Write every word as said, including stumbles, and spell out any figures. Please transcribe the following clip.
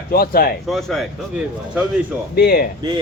ચોસઠ. ચોસઠ, છવ્વીસો. બે. બે.